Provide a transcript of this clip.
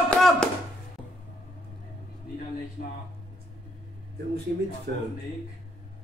Komm! Niederlechner. Der muss hier mitfüllen. Karbownik.